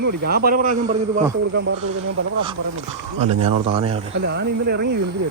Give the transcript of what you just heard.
ഞാൻ പല പ്രാവശ്യം പറഞ്ഞത് വാർത്ത കൊടുക്കാൻ, വാർത്ത കൊടുക്കാൻ ഞാൻ പല പ്രാവശ്യം പറയുന്നുണ്ട്. അല്ല, ഞാനോർത്ത് ആനയാണ്. അല്ല, ആന ഇന്നലെ ഇറങ്ങി. ഇതിന്.